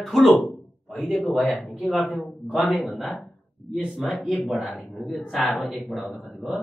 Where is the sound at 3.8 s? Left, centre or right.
Centre.